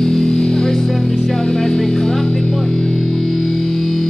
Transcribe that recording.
Very certain the show has been crap, didn't we?